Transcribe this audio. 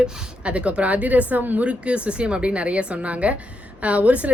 அதுக்கப்புறம் அதிரசம், முறுக்கு, சுசியம் அப்படின்னு நிறைய சொன்னாங்க. ஒரு சில.